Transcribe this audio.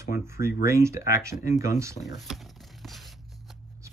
1 free ranged action and gunslinger.